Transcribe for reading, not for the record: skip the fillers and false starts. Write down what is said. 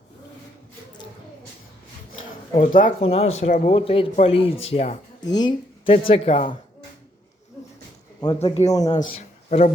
Вот так у нас работает полиция и ТЦК. Вот такие у нас.